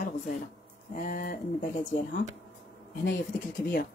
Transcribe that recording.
الغزالة، النباله ديالها هنايا في ديك الكبيرة.